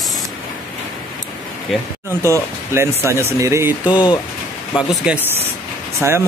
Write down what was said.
Oke. Untuk lensanya sendiri itu bagus guys. Saya